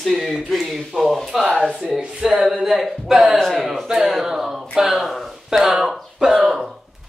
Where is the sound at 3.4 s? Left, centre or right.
Centre.